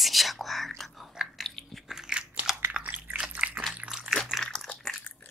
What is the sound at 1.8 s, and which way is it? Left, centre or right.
Biting, centre.